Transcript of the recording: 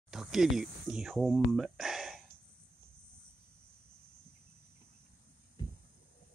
滝龍2本目。